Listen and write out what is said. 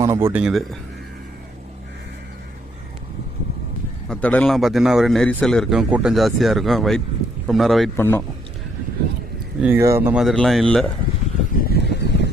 Boating இது. மற்ற இடம்லாம் பார்த்தீங்கன்னா ஒரு நெரிசல் இருக்கும், கூட்டம் ஜாஸ்தியாக இருக்கும், ரொம்ப நேரம் வெயிட் பண்ணோம். இங்கே அந்த மாதிரிலாம் இல்லை.